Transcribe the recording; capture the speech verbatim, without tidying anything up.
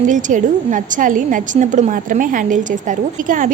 Handle చేయడు, నచ్చాలి, నచ్చినప్పుడు మాత్రమే హ్యాండిల్ చేస్తారు. ఇక అభి.